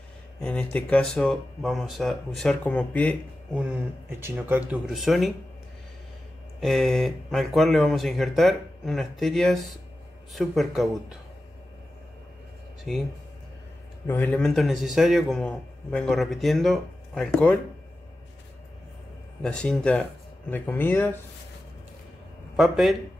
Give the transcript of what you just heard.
En este caso vamos a usar como pie un Echinocactus grusonii, al cual le vamos a injertar unas terias super kabuto, ¿sí? Los elementos necesarios, como vengo repitiendo: alcohol, la cinta de comidas, papel.